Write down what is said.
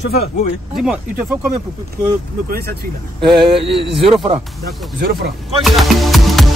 Chauffeur, Oui. Dis-moi, il te faut combien pour me connaître cette fille-là? 0 franc. D'accord. 0 franc. Quand il